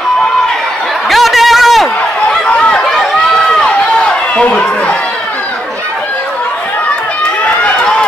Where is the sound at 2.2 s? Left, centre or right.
Left.